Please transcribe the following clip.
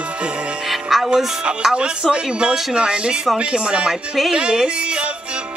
I was so emotional, and this song came on my playlist.